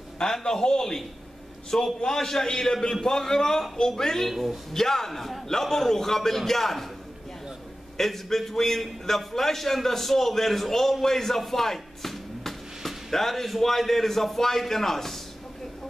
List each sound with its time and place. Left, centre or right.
0.2 s a man's voice: left
2.4 s a man's voice: left
4.3 s speech: centre
4.7 s a man's voice: centre
8.0 s a man's voice: centre